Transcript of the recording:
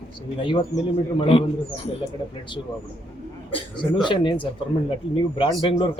So ಈಗ 50 millimetre ಮಳೆ ಬಂದರೆ ಸಾಕು, ಎಲ್ಲ ಕಡೆ ಫ್ಲಡ್ ಶುರು ಆಗ್ಬಿಡುತ್ತೆ. ಸೊಲ್ಯೂಷನ್ ಏನು ಸರ್ ಪರ್ಮನೆಂಟ್? ನೀವು ಬ್ರಾಂಡ್ ಬೆಂಗಳೂರು.